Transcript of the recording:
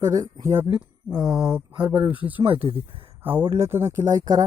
ही आपली हरभऱ्याविषयीची माहिती होती. आवडलं तर नक्की लाईक करा.